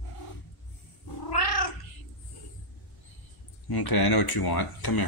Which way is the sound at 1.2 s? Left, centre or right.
Left.